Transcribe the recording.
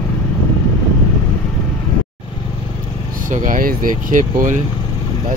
So guys देखिए पुल। बस।